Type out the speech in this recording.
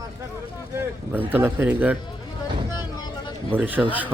বেলতলা ফেরিঘাট, বরিশাল।